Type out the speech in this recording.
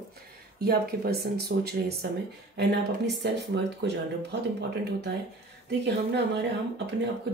ये आपके पर्सन सोच रहे हैं इस समय। एंड आप अपनी सेल्फ वर्थ को जान रहे हो, बहुत इंपॉर्टेंट होता है। देखिए हम ना हम अपने आप को।